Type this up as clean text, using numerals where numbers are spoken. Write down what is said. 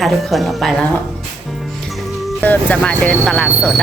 ค่ะทุกคนเราไปแล้ว เริ่มจะมาเดินตลาดสด